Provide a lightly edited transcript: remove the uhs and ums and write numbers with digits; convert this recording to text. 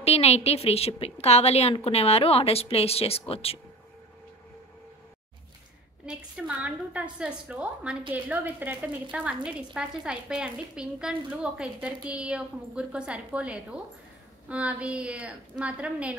1480 free shipping. కావాలి అనుకునేవారు orders place చేసుకోవచ్చు. నెక్స్ట్ మాండు టస్సర్స్లో మనకి yellow with red, మిగతావన్నీ డిస్పాచెస్ అయిపోయాయండి. Pink and blue ఒక ఇద్దరికి ఒక ముగ్గురికో సరిపోలేదు, అవి మాత్రం నేను.